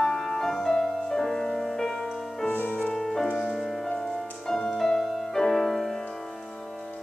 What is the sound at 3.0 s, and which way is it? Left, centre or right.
Music, centre.